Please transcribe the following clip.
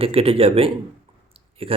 কেটে যাবে। এখানে।